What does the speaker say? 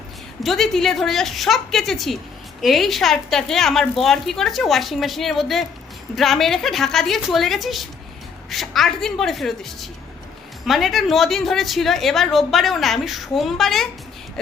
যদি তিলে ধরে যায়, সব কেচেছি। এই শার্টটাকে আমার বর কী করেছে, ওয়াশিং মেশিনের মধ্যে ড্রামে রেখে ঢাকা দিয়ে চলে গেছি, 8 দিন পরে ফেরত এসেছি। মানে এটা 9 দিন ধরে ছিল। এবার রোববারেও না, আমি সোমবারে।